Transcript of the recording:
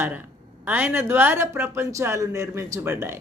ఆయన ద్వారా ప్రపంచాలు నిర్మించబడ్డాయి.